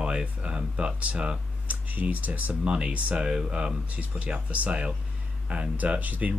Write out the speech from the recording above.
But she needs to have some money, so she's put it up for sale, and she's been